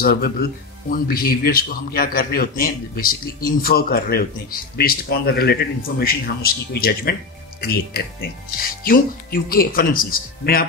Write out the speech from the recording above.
Observable उन behaviours को हम क्या कर रहे होते हैं, बेसिकली इन्फर कर रहे होते हैं। Based upon the related information हम उसकी कोई जजमेंट क्रिएट करते हैं। क्यों? क्योंकि फॉर इंस्टेंस मैं।